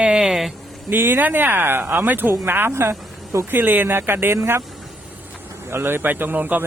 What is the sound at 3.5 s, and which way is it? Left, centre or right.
Speech, right.